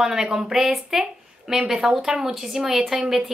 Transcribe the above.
Cuando me compré este, me empezó a gustar muchísimo y he estado investigando.